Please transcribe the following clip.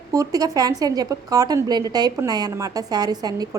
పూర్తిగా ఫ్యాన్సీ అని చెప్పి cotton blend type ఉన్నాయన్నమాట శారీస్ అన్ని కూడా.